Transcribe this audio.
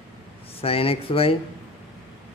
Sin xy.